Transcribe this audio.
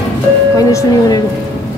Kao nešto nije u redu.